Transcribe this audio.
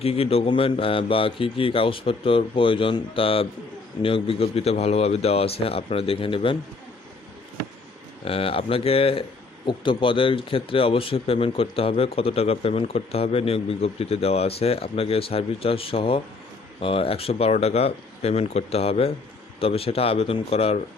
কী কী document বা কী কী কাগজপত্র প্রয়োজন তা নিয়োগ বিজ্ঞপ্তিতে ভালোভাবে দেওয়া আছে, আপনারা দেখে নেবেন। আপনাকে উক্ত পদের ক্ষেত্রে অবশ্যই পেমেন্ট করতে হবে। কত টাকা পেমেন্ট করতে হবে নিয়োগ বিজ্ঞপ্তিতে দেওয়া আছে। আপনাকে সার্ভিস চার্জ সহ 112 টাকা পেমেন্ট করতে হবে। তবে সেটা আবেদন করার।